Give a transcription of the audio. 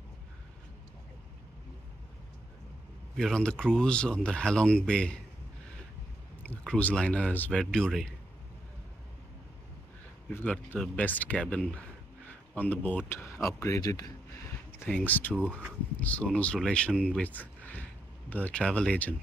We are on the cruise on the Halong Bay. The cruise liner is Verdure. We've got the best cabin on the boat, upgraded thanks to Sonu's relation with the travel agent.